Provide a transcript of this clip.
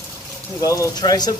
We got a little tricep.